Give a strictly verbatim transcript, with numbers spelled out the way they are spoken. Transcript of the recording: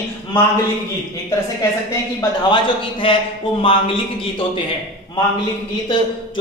मांगलिक गीत। एक तरह से कह सकते हैं कि बधावा जो गीत है वो मांगलिक गीत होते हैं। मांगलिक गीत जो।